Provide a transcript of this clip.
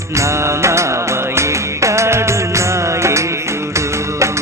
నా నావ ఎక్కాడు నా యేసుడు.